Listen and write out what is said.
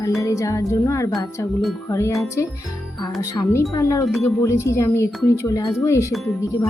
পার্লারে যাওয়ার জন্য। আর বাচ্চাগুলো ঘরে আছে, আর সামনেই পার্লার, ওদিকে বলেছি যে আমি এক্ষুনি চলে আসবো, এসে তোর দিকে।